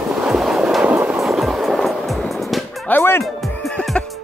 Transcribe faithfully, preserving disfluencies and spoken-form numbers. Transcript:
I win!